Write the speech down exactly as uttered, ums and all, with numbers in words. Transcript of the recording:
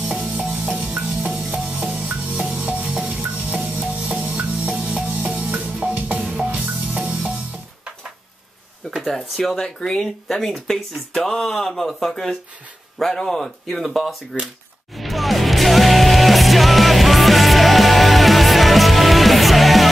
Look at that. See all that green? That means base is done, motherfuckers. Right on. Even the boss agrees.